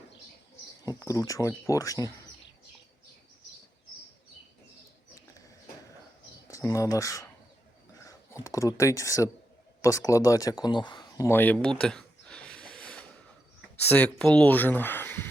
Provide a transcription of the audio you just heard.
Откручувати поршні. Це треба ж открутити, все поскладати, як воно має бути. Все як положено.